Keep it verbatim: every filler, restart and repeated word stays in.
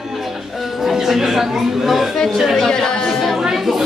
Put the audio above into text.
Euh, en fait, il y a la...